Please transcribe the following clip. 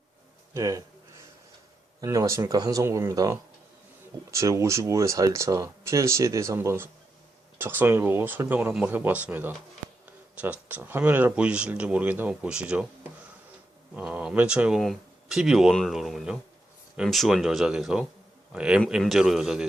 예, 안녕하십니까. 한성구입니다. 제55회 4일차 PLC에 대해서 한번 작성해보고 설명을 한번 해보았습니다. 자, 화면에 잘 보이실지 모르겠는데 한번 보시죠. 맨 처음에 보면 PB1을 누르면요. MC1 여자 돼서, M0 여자.